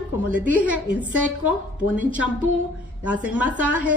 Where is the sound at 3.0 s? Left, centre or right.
Centre.